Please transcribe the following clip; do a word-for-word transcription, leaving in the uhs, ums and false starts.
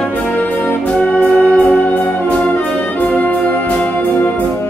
(no speech)